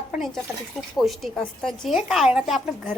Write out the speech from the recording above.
पण यांच्यासाठी खूप पौष्टिक असतं. जे काय ना ते आपण घर.